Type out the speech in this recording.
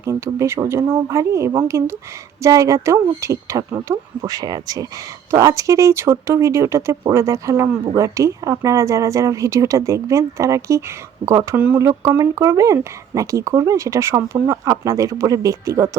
কিন্তু বেশ ওজনেও ভারী এবং কিন্তু জায়গাতেও ঠিকঠাক মতন বসে আছে। তো আজকের এই ছোট্ট ভিডিওটাতে পরে দেখালাম বুগাটি। আপনারা যারা যারা ভিডিওটা দেখবেন তারা কি গঠনমূলক কমেন্ট করবেন না কি করবেন সেটা সম্পূর্ণ আপনাদের উপরে ব্যক্তিগত।